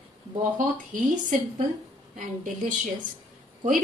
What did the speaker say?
बहुत ही simple and delicious. कोई।